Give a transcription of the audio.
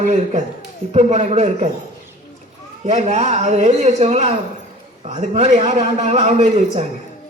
இருக்காது, இப்போ போனால் கூட இருக்காது. ஏன்னா அதை எழுதி வச்சவங்களாம் அதுக்கு முன்னாடி யார் ஆண்டாங்களோ அவங்க எழுதி வச்சாங்க.